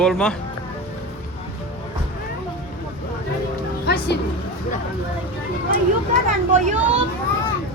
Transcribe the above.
Dolma.